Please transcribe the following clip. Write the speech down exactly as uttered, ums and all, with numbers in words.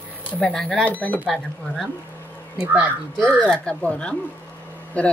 இப்போ நாங்கள் அடுப்பை நிப்பாட்ட போகிறோம். நிப்பாட்டிட்டு இறக்க போகிறோம்.